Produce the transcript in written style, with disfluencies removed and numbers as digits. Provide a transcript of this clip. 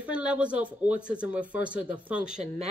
Different levels of autism refers to the functionality.